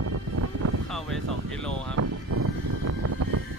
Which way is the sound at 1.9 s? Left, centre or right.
Right.